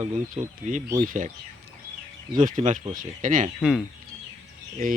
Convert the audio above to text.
ফাল্গুন, চৈত্রি, বৈশাখ, জ্যৈষ্ঠ মাস পড়ছে, তাই না? হুম। এই।